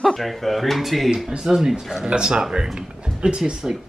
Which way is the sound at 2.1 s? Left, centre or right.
Right.